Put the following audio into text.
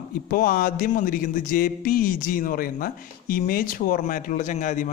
ഇപ്പോൾ ആദ്യം വന്നിരിക്കുന്നത് JPEG എന്ന് പറയുന്ന ഇമേജ് ഫോർമാറ്റിലുള്ള ചങ്ങാതി.